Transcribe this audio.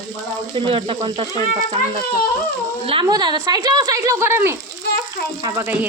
चुलीवरचा कोणता स्वयंपाक चांगलाच लागतो. लांब हो दादा, साईडला हो, साईडला हो, गरम आहे. हा बघा हे.